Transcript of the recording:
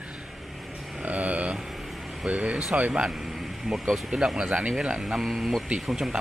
Với so với bản một cầu số tự động là giá niêm yết là 1 tỷ 080.